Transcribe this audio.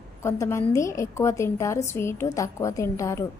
కొంతమంది ఎక్కువ తింటారు స్వీటు, తక్కువ తింటారు.